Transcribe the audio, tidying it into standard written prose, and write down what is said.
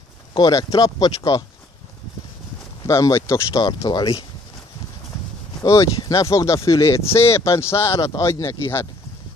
Korrekt trappocska. Benn vagytok startolni. Úgy, ne fogd a fülét, szépen szárat adj neki, hát.